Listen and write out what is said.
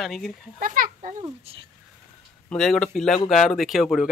ଆଣିକିରି। ମୁଁ ଯାଇ ଗୋଟେ ପିଲାକୁ ଗାଁରୁ ଦେଖିବାକୁ ପଡ଼ିବ।